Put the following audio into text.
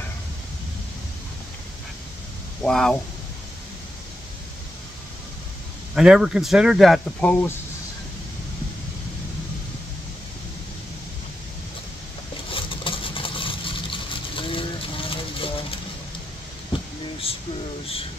Wow. I never considered that, the posts. There are the new screws.